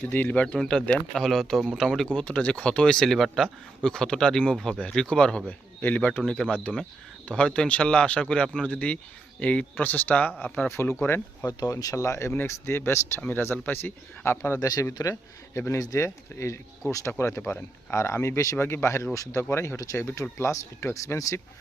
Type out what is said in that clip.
যদি লিভার টনিকটা দেন তাহলে হয়তো মোটামুটি কবুতরটা যে ক্ষত হয়েছে লিভারটা, ওই ক্ষতটা রিমুভ হবে, রিকভার হবে এই লিভার টনিকের মাধ্যমে। তো হয়তো ইনশাল্লাহ আশা করি আপনারা যদি এই প্রসেসটা আপনারা ফলো করেন, হয়তো ইনশাল্লাহ এভিনেক্স দিয়ে বেস্ট আমি রেজাল্ট পাইছি। আপনারা দেশের ভিতরে এভিনেক্স দিয়ে এই কোর্সটা করাতে পারেন। আর আমি বেশিরভাগই বাইরের ওষুধটা করাই, হচ্ছে এভিট্রল প্লাস, একটু এক্সপেন্সিভ।